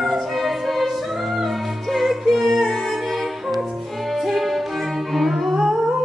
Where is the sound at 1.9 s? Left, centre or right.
Centre.